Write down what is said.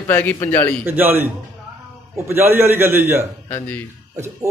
پے گئی پنجالی۔ پنجالی۔ اوہ پنجالی والی گلی آ۔ ہاں جی۔ اچھا۔